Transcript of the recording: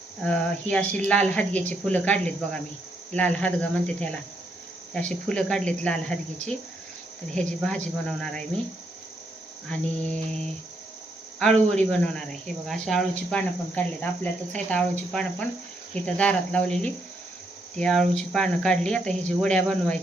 ही अशी लाल हादग्याची फुलं काढलीत बघा मी, लाल हादगा म्हणते त्याला. अशी फुलं काढलीत लाल हादग्याची. तर ह्याची भाजी बनवणार आहे मी आणि आळूवडी बनवणार आहे. हे बघा, अशी आळूची पानं पण काढलीत, आपल्यातच आहेत आळूची पानं पण, इथं दारात लावलेली ती आळूची पानं काढली. आता ह्याची वड्या बनवायची.